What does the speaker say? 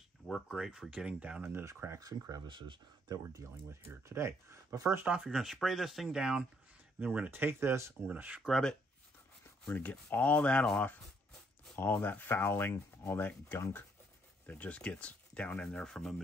Work great for getting down in those cracks and crevices that we're dealing with here today. But first off, you're going to spray this thing down, and then we're going to take this and we're going to scrub it. We're going to get all that off, all that fouling, all that gunk that just gets down in there from a